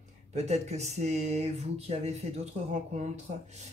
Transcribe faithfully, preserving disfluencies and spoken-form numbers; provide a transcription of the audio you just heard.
Peut-être que c'est vous qui avez fait d'autres rencontres.